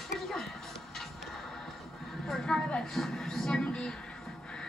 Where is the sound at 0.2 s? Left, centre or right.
Centre.